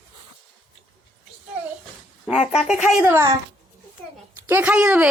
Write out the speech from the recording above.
হ্যাঁ, কাকে খাইয়ে দেবা? কে খাইয়ে দেবে?